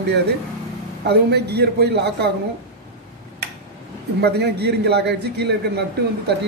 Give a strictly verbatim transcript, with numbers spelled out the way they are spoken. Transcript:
முடியாது. அதுவுமே கியர் போய் லாக் ஆகணும். இப்போ பார்த்தீங்கன்னா கியர் இங்கே லாக் ஆகிடுச்சு. கீழே இருக்கிற நட்டு வந்து தட்டி.